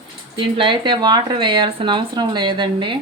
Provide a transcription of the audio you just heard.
దీంట్లో అయితే వాటర్ వేయాల్సిన అవసరం లేదండి.